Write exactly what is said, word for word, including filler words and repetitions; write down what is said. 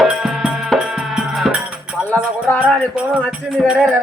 మల్లవ్వకు రారాని కోపం వచ్చింది. గరే.